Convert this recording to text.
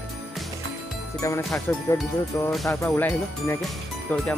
তেতিয়া মানে চাৰ্চৰ ভিতৰত গৈছিলোঁ, তো তাৰ পৰা ওলাই আহিলোঁ ধুনীয়াকৈ। তো এতিয়া।